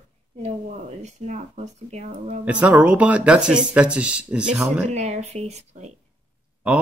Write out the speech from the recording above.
No, well, it's not supposed to be a robot. It's not a robot? That's his helmet? This is an air faceplate.